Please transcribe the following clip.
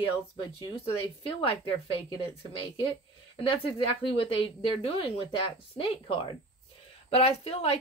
Else but you, so they feel like they're faking it to make it. And that's exactly what they're doing with that snake card. But I feel like